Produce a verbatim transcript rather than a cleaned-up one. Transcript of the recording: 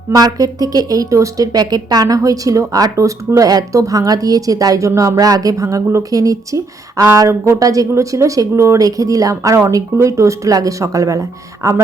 Market থেকে এই টোস্টের প্যাকেটটা আনা হয়েছিল, আর টোস্টগুলো এত ভাঙা দিয়েছে তাই জন্য আমরা আগে ভাঙাগুলো খেয়ে নিচ্ছি, আর গোটা যেগুলো ছিল সেগুলো রেখে দিলাম। আর অনেকগুলোই টোস্ট লাগে সকালবেলা। আমরা।